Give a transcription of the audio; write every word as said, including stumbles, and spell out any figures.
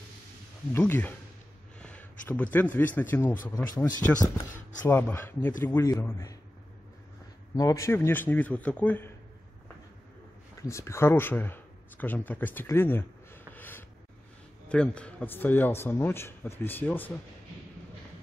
Дуги, чтобы тент весь натянулся, потому что он сейчас слабо, не отрегулированный. Но вообще внешний вид вот такой. В принципе, хорошее, скажем так, остекление. Тент отстоялся ночь, отвиселся.